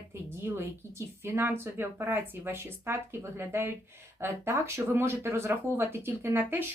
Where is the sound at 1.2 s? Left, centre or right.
Right.